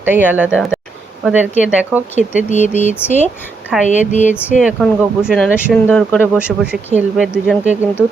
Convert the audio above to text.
আলাদা। ওদেরকে দেখো খেতে দিয়ে দিয়েছি, খাইয়ে দিয়েছি। এখন গোপুসোনারা সুন্দর করে বসে বসে খেলবে। দুজনকে কিন্তু।